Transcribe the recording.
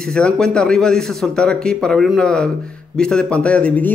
Si se dan cuenta, arriba dice soltar aquí para abrir una vista de pantalla dividida.